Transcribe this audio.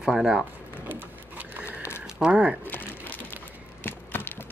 Find out. Alright.